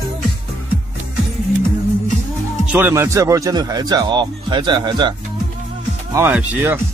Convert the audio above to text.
兄弟们，这波煎堆还在啊，还在还在。马买皮。